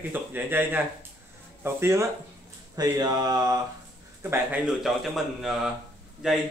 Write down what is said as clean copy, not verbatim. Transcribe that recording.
Kỹ thuật dạy dây nha. Đầu tiên á thì các bạn hãy lựa chọn cho mình dây.